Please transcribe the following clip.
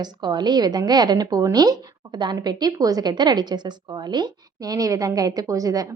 చేసుకోవాలి. ఈ విధంగా ఎర్రని పువ్వుని ఒక దాన్ని పెట్టి పూజకైతే రెడీ చేసేసుకోవాలి. నేను ఈ విధంగా అయితే పూజ.